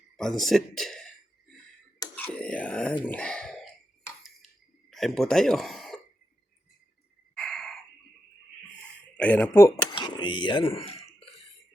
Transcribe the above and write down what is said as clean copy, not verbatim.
Pansit. Ayan. Kain po tayo. Ayan na po. Ayan.